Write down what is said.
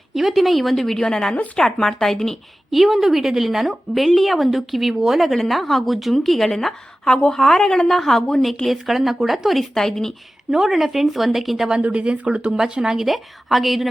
ಇವತ್ತಿನ ಈ ಒಂದು ವಿಡಿಯೋನ ನಾನು ಸ್ಟಾರ್ಟ್ ಮಾಡ್ತಾ ಇದ್ದೀನಿ. ಈ ಒಂದು ವಿಡಿಯೋದಲ್ಲಿ ನಾನು ಬೆಳ್ಳಿಯ ಒಂದು ಕಿವಿ ಓಲೆಗಳನ್ನು ಹಾಗೂ ಜುಮ್ಕಿಗಳನ್ನು ಹಾಗೂ ಹಾರಗಳನ್ನು ಹಾಗೂ ನೆಕ್ಲೆಸ್ಗಳನ್ನು ಕೂಡ ತೋರಿಸ್ತಾ ಇದ್ದೀನಿ. ನೋಡೋಣ ಫ್ರೆಂಡ್ಸ್, ಒಂದಕ್ಕಿಂತ ಒಂದು ಡಿಸೈನ್ಸ್ಗಳು ತುಂಬಾ ಚೆನ್ನಾಗಿದೆ. ಹಾಗೆ ಇದು.